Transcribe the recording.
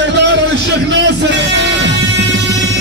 إدارة للشيخ ناصر.